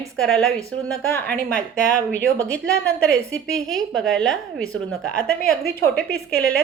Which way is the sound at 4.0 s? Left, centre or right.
Centre.